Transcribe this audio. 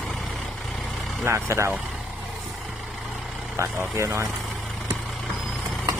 รากสะเดา ตัดออกเยอะน้อย